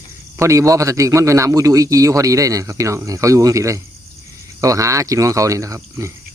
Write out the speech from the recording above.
พอดีบ่อพลาสติกมันเป็นน้ำอุจุอีกีอยู่พอดีเลยเนี่ยครับพี่น้องเขาอยู่จังซี่เลย เขาหากินของเขานี่นะครับนี่